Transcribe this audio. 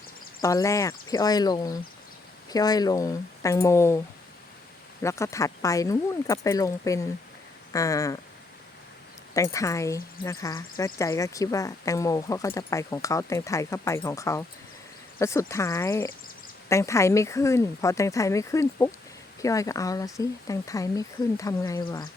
ตอนแรกพี่อ้อยลงแตงโม แล้วก็ถัดไปนู่นก็ไปลงเป็น แตงไทยนะคะ ก็ใจก็คิดว่าแตงโมเขาก็จะไปของเขาแตงไทยเขาไปของเขา แล้วสุดท้าย แตงไทยไม่ขึ้น พอแตงไทยไม่ขึ้นปุ๊บพี่อ้อยก็เอาละสิแตงไทยไม่ขึ้นทำไงวะ